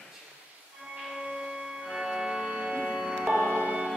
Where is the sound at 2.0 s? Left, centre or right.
Centre.